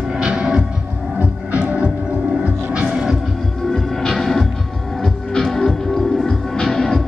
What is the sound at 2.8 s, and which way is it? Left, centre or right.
Music, centre.